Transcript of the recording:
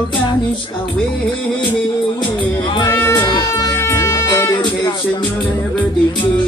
Vanish away. Education will never decay.